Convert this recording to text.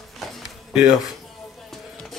If.